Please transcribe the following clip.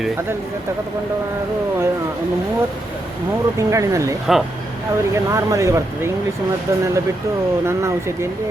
ಅದರಲ್ಲಿ ತೆಗೆದುಕೊಂಡವರು ಒಂದು 33 ತಿಂಗಳಿನಲ್ಲಿ ಅವರಿಗೆ ನಾರ್ಮಲಿಗೆ ಬರ್ತದೆ. ಇಂಗ್ಲೀಷ್ ಮದ್ದನ್ನೆಲ್ಲ ಬಿಟ್ಟು ನನ್ನ ಔಷಧಿಯಲ್ಲಿ.